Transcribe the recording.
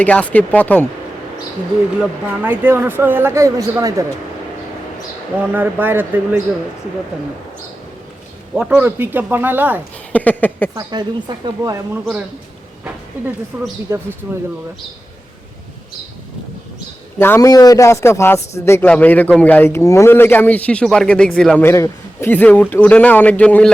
আজকে প্রথম। কিন্তু এগুলো বানাইতে অনেক সব এলাকায় বেশি বানাইতে পারে, ওনার বাইরে তো এগুলোই কি কথা না। অটোর পিক আপ বানাইলাই চাকায় দিন চাকা বয় মনে করেন, এটা তো ছোট pick up system হয়ে গেল। না, আমিও এটা আজকে ফার্স্ট দেখলাম এইরকম গাড়ি। মনে হলো কি আমি শিশু পার্কে দেখছিলাম এরকম পিছে উঠে না অনেকজন মিলে।